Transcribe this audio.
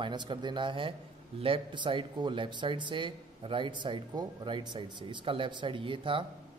Minus कर देना है, लेफ्ट साइड को लेफ्ट साइड से, राइट साइड को राइट साइड से। इसका लेफ्ट साइड ये था।